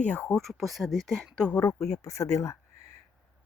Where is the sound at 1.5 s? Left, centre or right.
Left.